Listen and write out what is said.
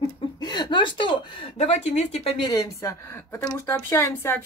Ну что, давайте вместе померяемся, потому что общаемся.